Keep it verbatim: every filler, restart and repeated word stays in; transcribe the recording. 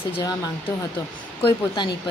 જવા માંગતો હતો. કોઈ પોતાની.